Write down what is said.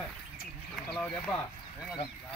తలా దెబ్బ.